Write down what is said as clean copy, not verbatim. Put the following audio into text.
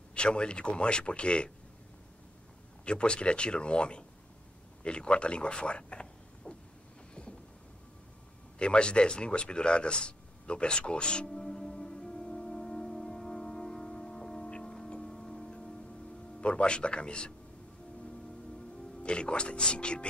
Chamam ele de Comanche porque depois que ele atira no homem, ele corta a língua fora. Tem mais de 10 línguas penduradas no pescoço. Por baixo da camisa. Ele gosta de sentir bem.